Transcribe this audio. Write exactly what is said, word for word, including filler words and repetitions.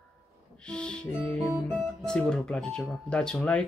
Și sigur vă place ceva. Dați un like.